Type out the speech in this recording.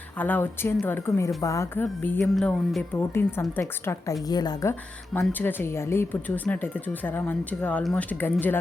అలా వచ్చేంత వరకు మీరు బాగా బియ్యంలో ఉండే ప్రోటీన్స్ అంతా ఎక్స్ట్రాక్ట్ అయ్యేలాగా మంచిగా చేయాలి. ఇప్పుడు చూసినట్టయితే చూసారా, మంచిగా ఆల్మోస్ట్ గంజిలా.